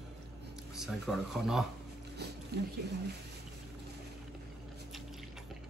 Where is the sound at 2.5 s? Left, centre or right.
Right.